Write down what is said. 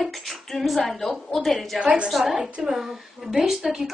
Küçülttüğümüz halde o derece Kaç arkadaşlar. saatlik değil mi? 5 dakika.